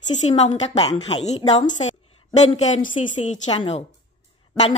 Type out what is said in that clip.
CC mong các bạn hãy đón xem bên kênh CC Channel. Bạn.